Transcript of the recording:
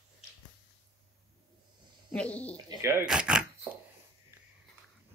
There you go.